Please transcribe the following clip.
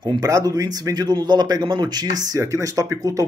Comprado do índice, vendido no dólar, pega uma notícia. Aqui na Stop Curta.